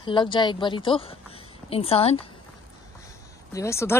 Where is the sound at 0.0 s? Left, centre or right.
Centre.